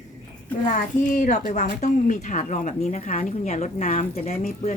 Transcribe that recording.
เวลาที่เราไปวางไม่ต้องมีถาดรองแบบนี้นะคะ นี่คุณยายรดน้ำจะได้ไม่เปื้อน